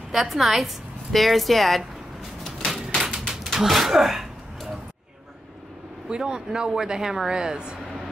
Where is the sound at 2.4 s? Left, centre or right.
Centre.